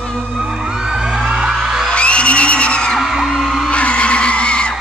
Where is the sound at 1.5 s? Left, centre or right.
Centre.